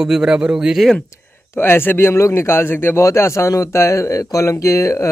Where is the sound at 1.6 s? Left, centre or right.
Left.